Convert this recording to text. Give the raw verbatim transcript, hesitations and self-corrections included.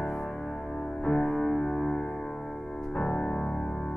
(no speech)